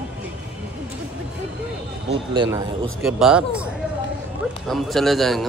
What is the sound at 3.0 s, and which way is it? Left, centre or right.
Speech, centre.